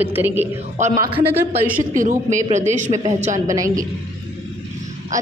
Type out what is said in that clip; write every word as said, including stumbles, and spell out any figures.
करेंगे और माखनगर परिषद के रूप में प्रदेश में पहचान बनाएंगे।